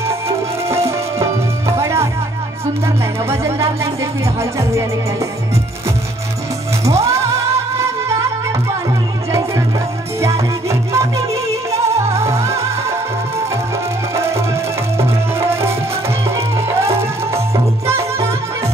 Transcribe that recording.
बड़ा सुंदर लाइन है, वजनदार लाइन। देखिए हलचल भैया ने क्या लिखा। हो गंगा के पानी जैसन प्यार ही पवित्र। गंगा के।